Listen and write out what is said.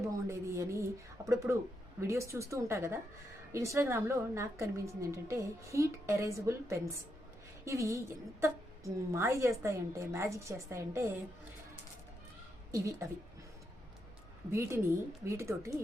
బాగుండేది అని అప్పుడప్పుడు వీడియోస్ చూస్తూ ఉంటా కదా. ఇన్స్టాగ్రామ్లో నాకు కనిపించింది ఏంటంటే heat erasable pens. ఇవి ఎంత మాయ చేస్తాయంటే, మ్యాజిక్ చేస్తాయంటే ఇవి అవి. వీటితోటి.